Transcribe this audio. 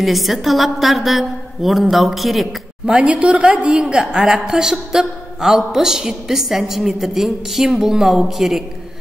Келесі талаптарды орындау керек. Мониторға дейінгі ара қашықтық 60-70 сантиметрден кем болмауы керек.